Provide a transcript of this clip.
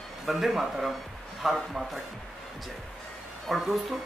वंदे मातरम, भारत माता की जय। और दोस्तों,